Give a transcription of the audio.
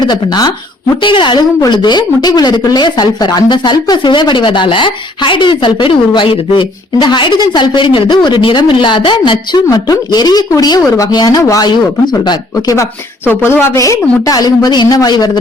அப்படின்னா முட்டைகள் அழுகும் பொழுது முட்டைக்குள்ள இருக்குல்லையா சல்பர், அந்த சல்பர் சிதைவடைவதால ஹைட்ரஜன் சல்பைடு உருவாகிறது. இந்த ஹைட்ரஜன் சல்பைடுங்கிறது ஒரு நிறம் இல்லாத நச்சு மற்றும் எரியக்கூடிய ஒரு வகையான வாயு அப்படின்னு சொல்றாங்க. ஓகேவா? சோ பொதுவாவே இந்த முட்டை அழுகும் போது என்ன வாயு வருது?